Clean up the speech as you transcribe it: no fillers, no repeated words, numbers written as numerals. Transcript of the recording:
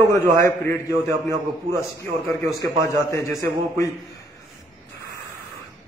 लोगों ने जो हाइप क्रिएट किए होते हैं, अपने आप को पूरा सिक्योर करके उसके पास जाते हैं, जैसे वो कोई।